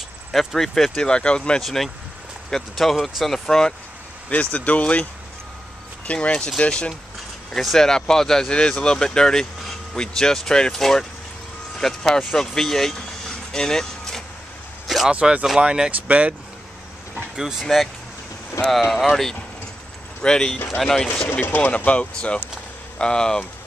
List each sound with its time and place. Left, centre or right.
0.3 s speech: centre
1.0 s speech: centre
1.6 s speech: centre
3.4 s speech: centre
4.3 s speech: left
6.1 s speech: centre
13.5 s vehicle: centre
15.0 s speech: right
15.9 s speech: right
17.1 s vehicle: centre
18.7 s speech: centre
21.3 s speech: left; by 23.4 s centre